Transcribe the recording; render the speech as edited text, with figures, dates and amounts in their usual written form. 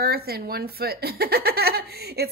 Earth and 1 foot. It's